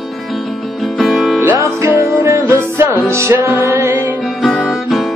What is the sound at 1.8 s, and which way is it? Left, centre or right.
Music, right.